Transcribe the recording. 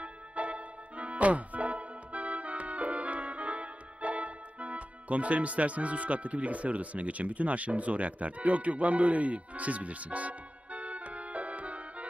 Ah. Komiserim isterseniz üst kattaki bilgisayar odasına geçin. Bütün arşivimizi oraya aktardık. Yok yok, ben böyle iyiyim. Siz bilirsiniz.